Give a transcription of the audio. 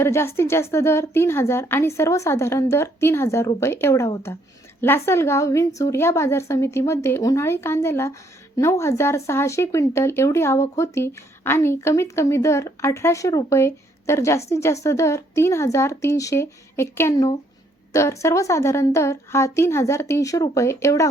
तर जास्तीत जास्त दर 3000 आणि सर्वसाधारण दर 3000 रुपये एवढा होता. लासलगाव, विंचूर या बाजार समितीमध्ये उन्हाळी कांद्याला 9600 क्विंटल एवढी आवक होती आणि कमीत कमी दर 1800 रुपये तर जास्तीत जास्त दर 3391 तर सर्वसाधारण दर हा 3300 रुपये एवढा.